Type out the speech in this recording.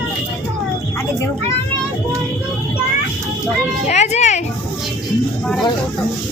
এই যে।